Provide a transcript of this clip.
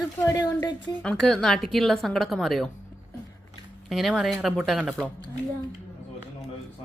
കൊണ്ടുവച്ച്. നമുക്ക് നാട്ടിലേക്കുള്ള സങ്കടമൊക്കെ മാറിയോ? എങ്ങനെ മാറിയാ? റംബൂട്ടാൻ കണ്ടപ്പോഴോ? അല്ല.